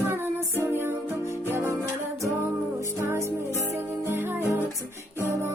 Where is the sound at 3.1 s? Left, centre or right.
Right.